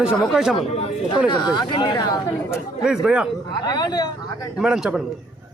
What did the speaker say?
నిమిషం, ఒక్క నిమిషం, ఒక్క నిమిషం, ప్లీజ్ ప్లీజ్ భయ్యా. మేడం, చెప్పండి.